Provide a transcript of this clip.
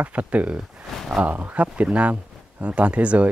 Phật tử ở khắp Việt Nam, toàn thế giới.